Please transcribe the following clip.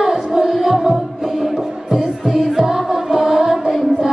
كل حبي تستي زاخ.